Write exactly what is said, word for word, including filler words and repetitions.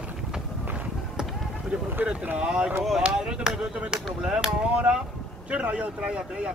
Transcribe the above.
Oye, pero quiere traer, compadre. Te me, te mete problema ahora. ¿Qué rayo trae a ti?